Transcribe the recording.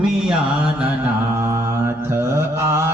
ઉમિયાના નાથ.